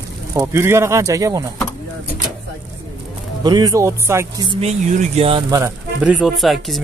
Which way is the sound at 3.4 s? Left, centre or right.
Centre.